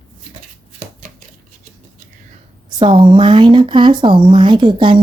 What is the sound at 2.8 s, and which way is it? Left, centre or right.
Speech, centre.